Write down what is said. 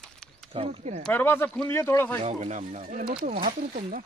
पैरवा से खूंदिए थोड़ा सा इसको। ᱧᱩᱛᱩᱢ, ᱦᱟᱛᱩ ᱧᱩᱛᱩᱢ ᱫᱚ?